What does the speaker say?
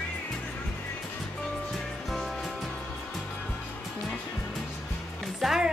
Zara.